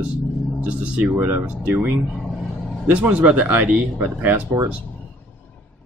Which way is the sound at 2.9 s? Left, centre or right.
Right.